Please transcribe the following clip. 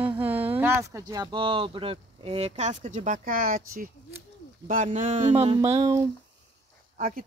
Casca de abóbora, casca de abacate, banana. Mamão. Aqui.